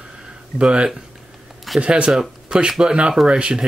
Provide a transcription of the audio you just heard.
But it has a push button operation.